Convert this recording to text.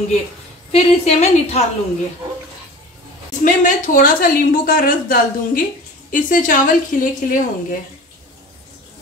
फिर इसे मैं निथार लूंगी। इसमें मैं थोड़ा सा नींबू का रस डाल दूंगी, इससे चावल खिले खिले होंगे।